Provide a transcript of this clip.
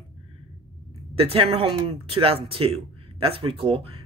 The Tamron Home 2002. That's pretty cool.